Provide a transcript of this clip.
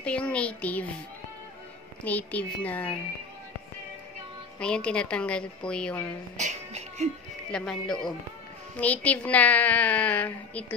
Ito yung native. Native na ngayon tinatanggal po yung laman loob. Native na itlog.